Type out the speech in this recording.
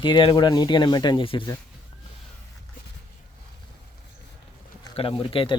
Interior కూడా నీట్గానే maintain చేసారు sir. ఇక్కడ మురికి అయితే.